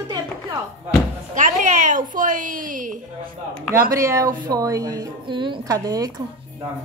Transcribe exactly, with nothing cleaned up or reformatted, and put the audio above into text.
O tempo aqui, ó. Gabriel foi... Gabriel foi um... Cadê?